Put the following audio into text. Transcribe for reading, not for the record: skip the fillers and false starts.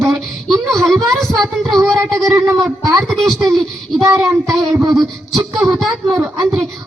ಇನ್ನು ಹಲವಾರು ಸ್ವಾತಂತ್ರ್ಯ ಹೋರಾಟಗಾರರು ನಮ್ಮ ಭಾರತ ದೇಶದಲ್ಲಿ ಇದ್ದಾರೆ ಅಂತ ಹೇಳ್ಬೋದು. ಚಿಕ್ಕ ಹುತಾತ್ಮರು ಅಂದ್ರೆ.